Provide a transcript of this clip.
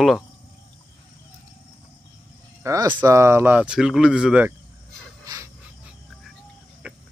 হলো। হ্যাঁ সালা ছিলগুলি দিছে দেখ।